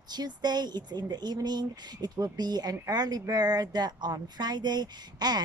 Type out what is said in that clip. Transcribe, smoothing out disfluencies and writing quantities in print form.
Tuesday. It's in the evening. It will be an early bird on Friday. And